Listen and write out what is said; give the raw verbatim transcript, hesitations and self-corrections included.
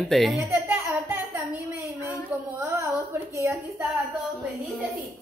Imagínate, ahorita hasta a mí me, me incomodó a vos porque yo aquí estaba todo feliz y...